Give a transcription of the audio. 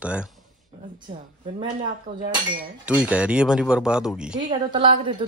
है। अच्छा, फिर मैंने आपका उजाड़ दिया है। तू ही कह रही है मेरी बर्बाद होगी। ठीक है, तो तलाक दे दो।